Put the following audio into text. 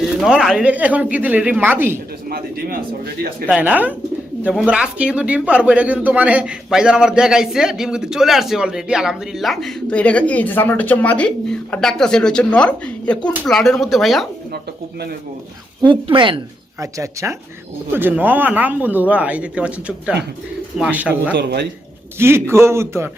নর। আর এটা এখন কি দিলে? এটা মাদি? এটা হচ্ছে মাদি, ডিমে আছে অলরেডি আজকে। তাই না? তো বন্ধুরা, আজকে কিন্তু ডিম পারবো। এটা কিন্তু মানে ভাইজান আমার দেখাইছে, ডিম কিন্তু চলে আসছে অলরেডি, আলহামদুলিল্লাহ। তো এটা এই যে সামনেটা হচ্ছে মাদি আর ডাক্তার সেট হচ্ছে নর। এ কোন ব্লাডের মধ্যে ভাইয়া? নটটা কুকম্যানের কবুতর। কুকম্যান। আচ্ছা আচ্ছা, তো যে নাম বন্ধুরা, এই দেখতে পাচ্ছেন চোখটা, মাশাআল্লাহ। কবুতর ভাই। কি কবুতর।